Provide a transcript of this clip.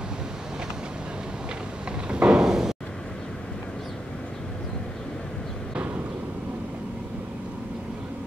(no speech)